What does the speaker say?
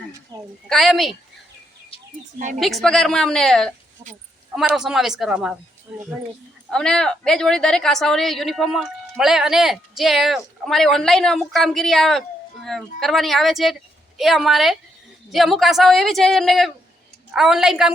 કાયમી ફિક્સ પગારમાં અમને અમારો સમાવેશ કરવામાં આવે. અમને બે જોડી દરેક આશાઓને યુનિફોર્મ મળે અને જે અમારે ઓનલાઈન અમુક કામગીરી કરવાની આવે છે, એ અમારે જે અમુક આશાઓ એવી છે એમને આ ઓનલાઈન કામ.